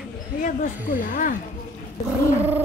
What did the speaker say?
Kaya go school ah.